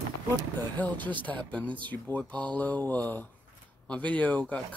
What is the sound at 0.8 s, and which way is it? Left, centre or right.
Speech, left.